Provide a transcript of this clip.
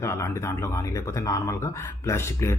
అలాంటి దాంట్లో కానీ, లేకపోతే నార్మల్గా ప్లాస్టిక్ ప్లేట్.